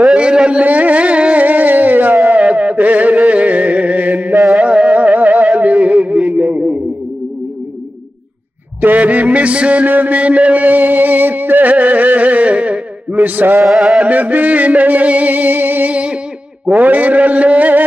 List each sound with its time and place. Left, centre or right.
0.0 s carnatic music: centre; by 2.1 s right
2.2 s music: right
4.6 s a sound: right
8.8 s music: right
13.7 s music: centre
14.0 s music: right
15.9 s music: right
16.7 s a sound: right